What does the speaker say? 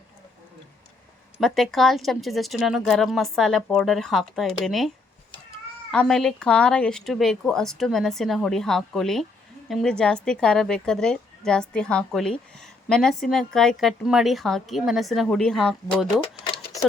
ಮತ್ತು ಕಾಲು ಚಮಚದಷ್ಟು ನಾನು ಗರಂ ಮಸಾಲೆ ಪೌಡರ್ ಹಾಕ್ತಾ ಇದ್ದೇನೆ. ಆಮೇಲೆ ಖಾರ ಎಷ್ಟು ಬೇಕು ಅಷ್ಟು ಮೆಣಸಿನ ಹುಡಿ ಹಾಕ್ಕೊಳ್ಳಿ. ನಿಮಗೆ ಜಾಸ್ತಿ ಖಾರ ಬೇಕಾದರೆ ಜಾಸ್ತಿ ಹಾಕ್ಕೊಳ್ಳಿ. ಮೆಣಸಿನಕಾಯಿ ಕಟ್ ಮಾಡಿ ಹಾಕಿ ಮೆಣಸಿನ ಹುಡಿ ಹಾಕ್ಬೋದು. ಸೊ.